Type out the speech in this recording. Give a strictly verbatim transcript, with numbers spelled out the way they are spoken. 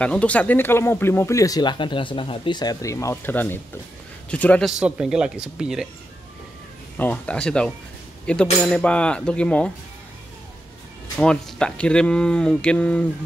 Untuk saat ini kalau mau beli mobil ya silahkan, dengan senang hati saya terima orderan itu. Jujur ada slot bengkel lagi sepi rek. Oh, tak kasih tahu. Itu punya Pak Tukimo. Oh, tak kirim mungkin.